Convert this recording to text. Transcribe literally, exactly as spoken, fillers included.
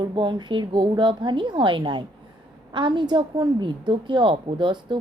বংশের গৌরবহানি হয় নাই। আমি যখন বৃদ্ধকে অপদস্থ।